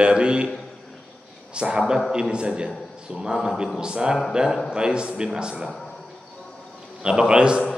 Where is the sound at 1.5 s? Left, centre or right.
Centre.